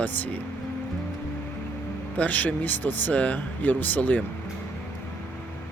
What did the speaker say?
Перше місто – це Єрусалим.